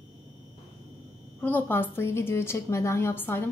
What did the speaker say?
Rulo pastayı videoyu çekmeden yapsaydım.